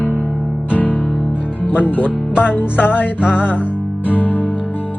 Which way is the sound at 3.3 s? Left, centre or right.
Left.